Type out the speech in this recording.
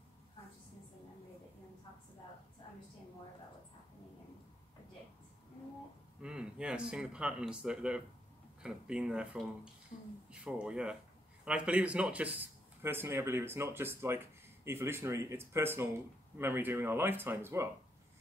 Consciousness and memory that Jung talks about to understand more about what's happening and predict in a way. Yeah, seeing the patterns that have kind of been there from before, yeah. And I believe it's not just, personally, I believe it's not just like evolutionary, it's personal memory during our lifetime as well.